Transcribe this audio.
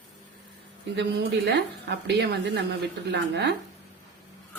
இந்த மூடியில அப்படியே வந்து நம்ம விட்டுடலாங்க.